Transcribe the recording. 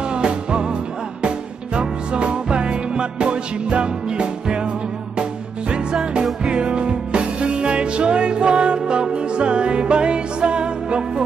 Tóc gió bay, mắt môi chìm đắm nhìn theo duyên dáng yêu kiều. Từng ngày trôi qua, tóc dài bay xa góc phố.